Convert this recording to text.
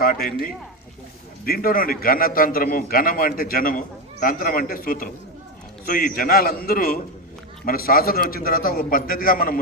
Start అయింది. దీంట్లోనే గణతంత్రము, గణము అంటే జనము, తంత్రం అంటే సూత్రం. సో ఈ జనాలందరూ మన స్వాతంత్రం వచ్చిన తర్వాత ఒక పద్ధతిగా మనం.